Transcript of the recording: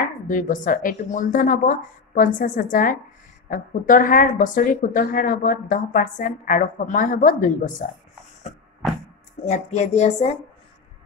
2 বছৰ। এইটো মূলধন হ'ব 50,000, সুতৰ হাৰ, বছৰি সুতৰ হাৰ হ'ব 10% আৰু সময় হ'ব 2 বছৰ। ইয়াত কি দি আছে?